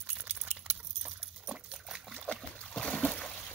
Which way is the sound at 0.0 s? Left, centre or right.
Right.